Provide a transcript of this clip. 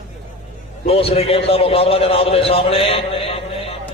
دوسری گیم دا مقابلہ جناب دے سامنے۔